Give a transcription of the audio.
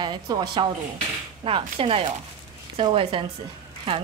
来做消毒。那现在有这个卫生纸，还有。